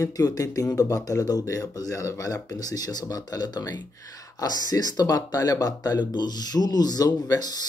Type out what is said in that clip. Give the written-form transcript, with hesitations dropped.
181 da Batalha da Aldeia, rapaziada. Vale a pena assistir essa batalha também. A sexta batalha, a batalha do Zuluzão versus